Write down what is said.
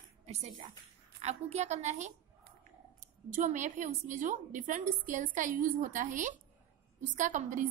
etcetera. आपको क्या करना है, जो मैप है उसमें जो डिफरेंट स्केल्स का यूज होता है उसका कंपैरिजन।